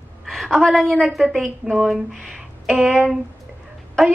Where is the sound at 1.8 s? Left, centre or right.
Centre.